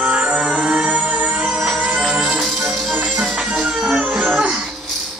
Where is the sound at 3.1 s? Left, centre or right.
Right.